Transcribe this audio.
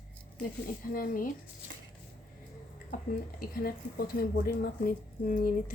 দেখুন, এখানে আপনি প্রথমে বডির মাপ নিয়ে নিতে।